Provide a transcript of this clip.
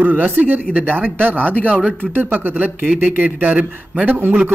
ஒரு ரசிகர் இதை டைரக்டா ராதிகாவோட ட்விட்டர் பக்கத்துல கேட்டுட்டாரு. மேடம், உங்களுக்கு